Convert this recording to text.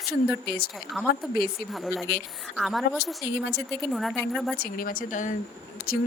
সুন্দর টেস্ট হয়, আমার তো বেশি ভালো লাগে। আমার অবশ্য শিঙি মাছের থেকে নোনা ট্যাংরা বা চিংড়ি মাছের চিংড়ি।